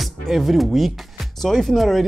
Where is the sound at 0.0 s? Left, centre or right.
Centre.